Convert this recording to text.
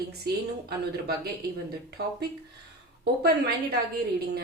ಏನು ಅನ್ನೋದ್ರ ಬಗ್ಗೆ ಈ ಒಂದು topic. Open minded ಆಗಿ ರೀಡಿಂಗ್ನ.